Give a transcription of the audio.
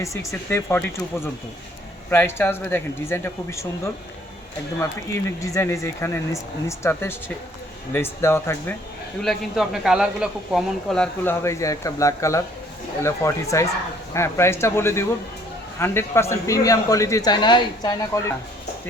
6-এর থেকে 42 পর্যন্ত। প্রাইসটা আসবে, দেখেন ডিজাইনটা খুবই সুন্দর, একদম আপনি ইউনিক ডিজাইন। এই যে এখানে নিচটাতে লেস দেওয়া থাকবে। এগুলো কিন্তু আপনার কালারগুলো খুব কমন কালারগুলো হবে। এই যে একটা ব্ল্যাক কালার, এগুলো 40 সাইজ। হ্যাঁ, প্রাইসটা বলে দিব, 100% premium quality, China quality.